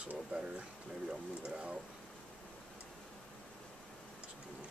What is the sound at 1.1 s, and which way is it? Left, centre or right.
Speech, right.